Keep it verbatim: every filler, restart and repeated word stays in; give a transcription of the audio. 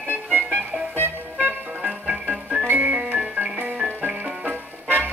(no speech)